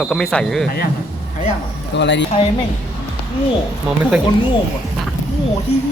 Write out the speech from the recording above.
ก็ไม่ใส่เออ หายากอะ หายาก ตัวอะไรดี ไทยแม่ง โง่ มองไม่ค่อย ทุกคนโง่หมดโง่ที่